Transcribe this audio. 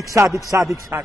Sadhu, sadhu, sadhu.